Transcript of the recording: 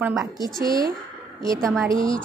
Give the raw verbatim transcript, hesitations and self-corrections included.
પણ બાકી છે, એ તમારી.